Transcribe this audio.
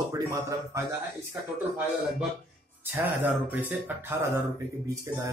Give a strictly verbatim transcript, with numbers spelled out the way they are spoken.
बड़ी मात्रा में फायदा है। इसका टोटल फायदा लगभग छह हजार रुपए से अट्ठारह हजार रुपए के बीच के दायरे।